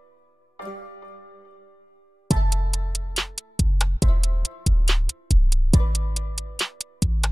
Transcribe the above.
(no speech)